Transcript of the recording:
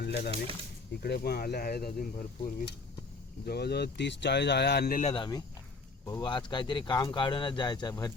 आणल्यात आम्ही. इकडे पण आले आहेत अजून भरपूर, जवळजवळ 30-40 आळ्या आणलेल्या आहेत आम्ही. भाऊ, आज काहीतरी काम काढूनच जायचं आहे. भर.